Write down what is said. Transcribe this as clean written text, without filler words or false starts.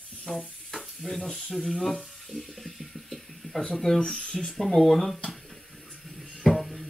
Så vender se videre. Altså, det er jo sidst på måneden, så vi.